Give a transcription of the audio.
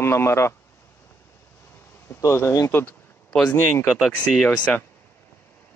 Номера. Тоже він тут поздненько так сіявся.